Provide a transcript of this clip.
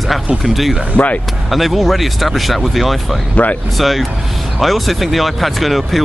Apple can do that. Right. And they've already established that with the iPhone. Right. So I also think the iPad's going to appeal.